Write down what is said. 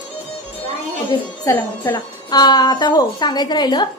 Okay, चला मग, चला. आता हो, सांगायचं राहिलं.